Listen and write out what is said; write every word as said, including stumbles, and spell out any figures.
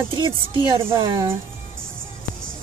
Тридцать первое.